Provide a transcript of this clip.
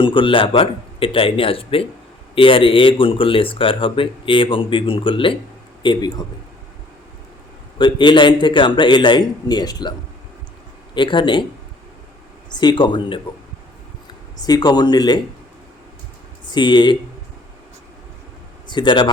গুণ করলে আবার এটাই নিয়ে আসবে। এ আর এ গুণ করলে স্কোয়ার হবে, এ এবং বি গুণ করলে এ বি হবে। ওই এ লাইন থেকে আমরা এ লাইন নিয়ে আসলাম। এখানে সি কমন নেব। সি কমন নিলে C A C দ্বারা।